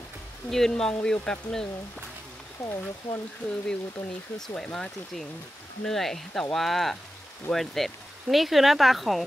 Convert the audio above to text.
ยืนมองวิวแป๊บหนึ่ง โหทุกคนคือวิวตรงนี้คือสวยมากจริงๆ เหนื่อยแต่ว่า worth it นี่คือหน้าตาของ